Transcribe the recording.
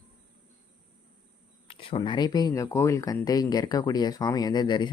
So நிறைய பேர் இந்த கோவிலுக்கு வந்து இங்கே இருக்கக்கூடிய சுவாமி வந்து தரிசனம்.